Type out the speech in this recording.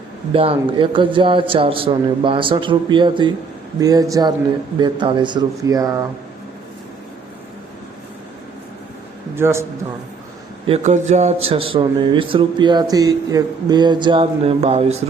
ડાંગ 1462 રૂપિયાથી 2042 રૂપિયા. જસદણ 1620 રૂપિયાથી 2022.